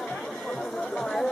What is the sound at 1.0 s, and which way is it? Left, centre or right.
Chatter, centre.